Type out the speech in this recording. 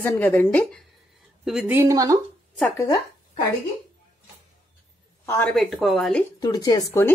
కదండి. ఇవి దీన్ని మనం చక్కగా కడిగి ఆరబెట్టుకోవాలి తుడిచేసుకొని.